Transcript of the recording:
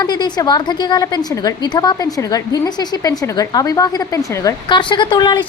ദേശീയ വാർദ്ധക്യകാല പെൻഷനുകൾ, വിധവാ പെൻഷനുകൾ, ഭിന്നശേഷി പെൻഷനുകൾ, അവിവാഹിത പെൻഷനുകൾ, കർഷക തൊഴിലാളി.